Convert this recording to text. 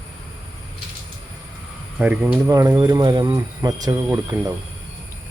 ആർക്കെങ്കിലും വേണമെങ്കിൽ ഒരു മരം മച്ചൊക്കെ കൊടുക്കുന്നുണ്ടാവും.